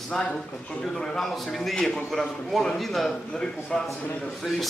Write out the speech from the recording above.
Знань, комп'ютерної грамотності, він не є конкурентоспроможним ні на ринку праці, ні взагалі.